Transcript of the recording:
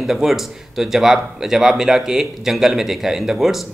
In the woods. तो जवाब मिला कि जंगल में देखा है। In the woods.